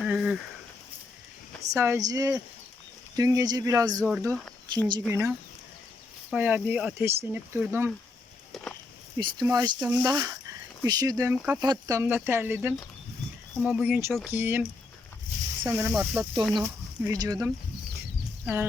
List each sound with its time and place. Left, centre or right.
0.0 s a sound: centre
1.7 s speech: centre
6.3 s speech: centre
8.5 s walk: centre
9.1 s speech: centre